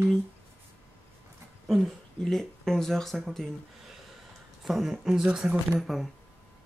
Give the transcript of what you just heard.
Nuit. Oh non, il est 11h51. Enfin non, 11h59, pardon.